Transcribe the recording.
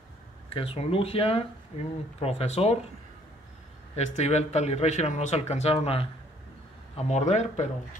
Que es un Lugia, un profesor. Este Yveltal y Reshiram no se alcanzaron a morder, pero.